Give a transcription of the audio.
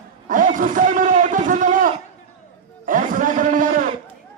అయ్యా చూస్తారు మీరు అవకాశం. అయ్యా సుధాకర్ గారు.